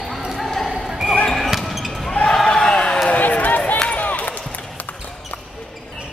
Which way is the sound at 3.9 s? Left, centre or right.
Left.